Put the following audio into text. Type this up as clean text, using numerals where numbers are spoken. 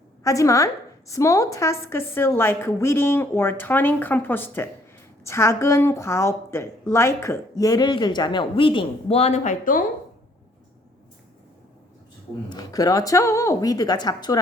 하지만 small tasks like weeding or turning compost, 작은 과업들, like 예를 들자면 weeding 뭐 하는 활동? 잡초 뽑는 거. 그렇죠. weed가 잡초라.